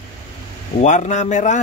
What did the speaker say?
Warna merah.